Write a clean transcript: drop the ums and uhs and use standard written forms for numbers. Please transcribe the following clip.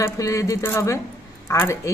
ফেলে দিতে হবে। আর।